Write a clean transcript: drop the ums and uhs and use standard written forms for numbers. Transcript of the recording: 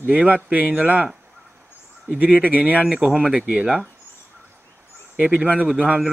දේවත්වයේ ඉඳලා ඉදිරියට ගෙන යන්නේ කොහොමද කියලා. ඒ පිළිබඳ බුදුහාමුදුරුවෝ.